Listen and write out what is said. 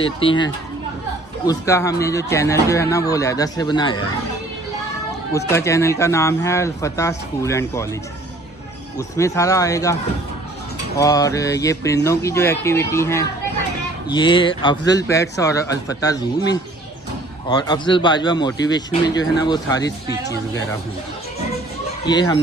देते हैं, उसका हमने जो चैनल जो है ना वो अलहदा से बनाया है। उसका चैनल का नाम है अल-फतह school and college, उसमें सारा आएगा। और ये परिंदों की जो एक्टिविटी हैं ये अफजल पेट्स और अल-फतह ज़ू में और अफजल बाजवा मोटिवेशन में जो है ना वो सारी स्पीचेस वगैरह होंगी। ये हम।